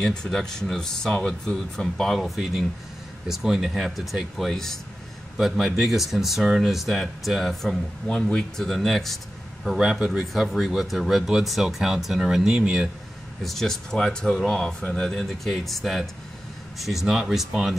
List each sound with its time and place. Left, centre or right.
0.0 s speech: centre
5.8 s speech: centre
8.1 s speech: centre
9.7 s speech: centre
13.4 s speech: centre